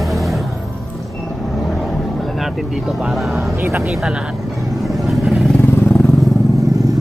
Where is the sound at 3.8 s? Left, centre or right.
Centre.